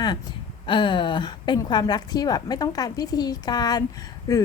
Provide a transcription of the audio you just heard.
เป็นความรักที่แบบไม่ต้องการพิธีการหรือ